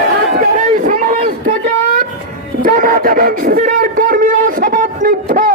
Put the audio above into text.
আজকের এই সমাবেশ থেকে জামাত এবং শিবিরের কর্মীরা শপথ নিচ্ছে।